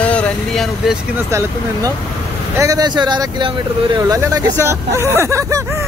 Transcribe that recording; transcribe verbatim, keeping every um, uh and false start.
Rent ചെയ്യാൻ ഉദ്ദേശിക്കുന്ന സ്ഥലത്ത് നിന്നും ഏകദേശം ഒരു അര കിലോമീറ്റർ ദൂരേ ഉള്ളൂ, അല്ലേ കിഷ?